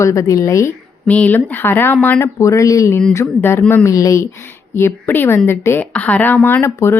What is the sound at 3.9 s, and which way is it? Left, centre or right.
Speech, left.